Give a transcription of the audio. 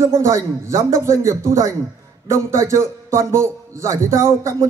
Quang Thành, giám đốc doanh nghiệp Thu Thành, đồng tài trợ toàn bộ giải thể thao các môn.